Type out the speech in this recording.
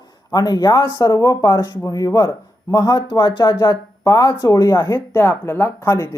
आणि या सर्व पार्श्वभूमीवर महत्त्वाच्या ज्या पाच ओळी आहेत त्या आपल्याला खाली.